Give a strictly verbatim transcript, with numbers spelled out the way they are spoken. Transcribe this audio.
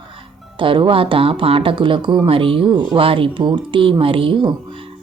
తరువాత పాఠకులకు మరియు వారి పూర్తి మరియు.